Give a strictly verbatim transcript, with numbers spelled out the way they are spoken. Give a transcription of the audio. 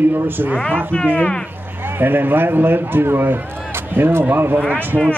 University hockey game, and then that led to, uh, you know, a lot of other exposure.